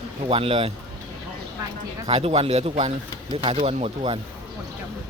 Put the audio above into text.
ทุกวันเลย บางทีก็ ขายทุกวันเหลือทุกวัน หรือขายทุกวันหมดทุกวัน หมดกับ